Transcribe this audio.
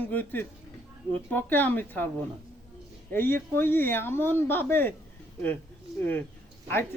কইছে, তোকে আমি ছাড়বো না। এই কই এমন ভাবে। আজ।